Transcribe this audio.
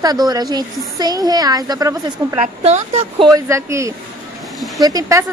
Gente, R$ 100. Dá pra vocês comprar tanta coisa aqui. Porque tem peças.